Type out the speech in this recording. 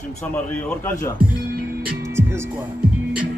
Msamaria or kanjani? Siphezu.